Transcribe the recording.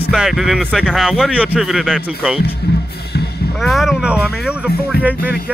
Stagnant in the second half. What do you attribute that to, Coach? I don't know. I mean, it was a 48-minute game.